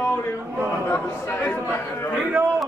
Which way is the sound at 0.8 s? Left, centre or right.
Left.